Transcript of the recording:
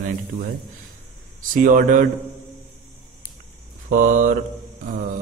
92 है। She ordered for.